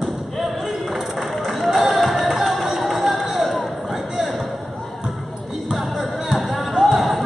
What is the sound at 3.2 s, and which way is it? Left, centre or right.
Basketball bounce, centre.